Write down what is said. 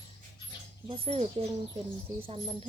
บ่ซื้อเป็นสีสันบันเทิง